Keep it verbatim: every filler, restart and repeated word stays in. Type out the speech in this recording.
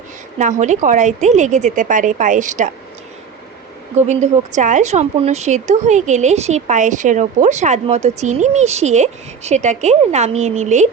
না হলে কড়াইতে লেগে যেতে পারে পায়েসটা। গোবিন্দভোগ চাল সম্পূর্ণ সেদ্ধ হয়ে গেলে সেই পায়েসের ওপর স্বাদ মতো চিনি মিশিয়ে সেটাকে নামিয়ে নিলেই।